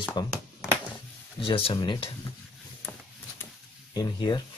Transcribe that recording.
Pump. Just a minute. In here.